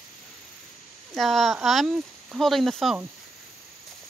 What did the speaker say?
I'm holding the phone.